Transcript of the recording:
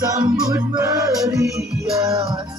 Sambut meriah.